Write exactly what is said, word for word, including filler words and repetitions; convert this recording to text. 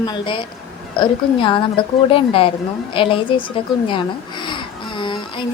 നമ്മളുടെ ഒരു കുഞ്ഞാവ നമ്മുടെ കൂടെ ഉണ്ടായിരുന്നു. ഇളയ ചേച്ചിയുടെ കുഞ്ഞാണ്. അതിന്.